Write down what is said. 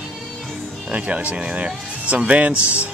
I can't really see anything there. Some vents.